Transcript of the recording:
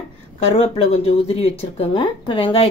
கருவேப்பிலை கொஞ்சம் உதிரி வச்சுருக்கோங்க. இப்போ வெங்காயம்.